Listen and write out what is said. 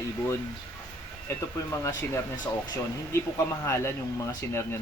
Ibon. Ito po yung mga shinare niya sa auction. Hindi po kamahalan yung mga shinare niya.